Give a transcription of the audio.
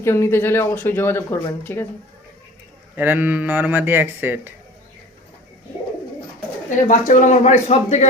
কেউ নিতে চাইলে অবশ্যই যোগাযোগ করবেন, ঠিক আছে? এরা নর্মাদি এক সেট। এই বাচ্চাগুলো আমার বাড়ির সব থেকে।